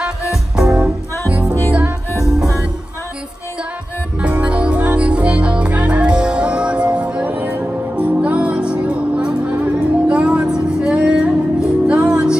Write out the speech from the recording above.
Don't want you on my mind. Don't want to feel it. Don't want.